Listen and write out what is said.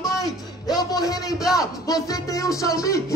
Mãe, eu vou relembrar, você tem um Xiaomi.